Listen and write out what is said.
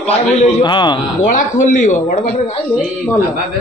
ଭୁଲ ହେଇଯିବ। ଗଳା ଖୋଲିବ, ବଡ ପାଟିରେ ଗାଇଲେ ଭଲ।